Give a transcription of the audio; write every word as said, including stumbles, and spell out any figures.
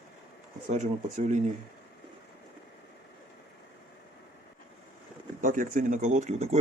Підсаджуємо по цій лінії. І так як це не на колодки, у такої.